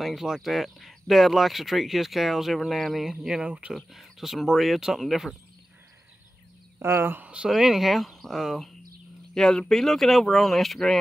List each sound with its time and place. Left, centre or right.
0.0 s speech: centre
3.7 s speech: centre
6.8 s speech: right
7.4 s speech: centre